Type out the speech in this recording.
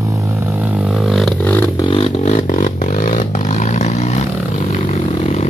(no speech)